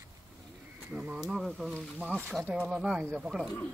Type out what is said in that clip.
मेहमानों के कोनो मांस काटे वाला ना है जा पकड़ा।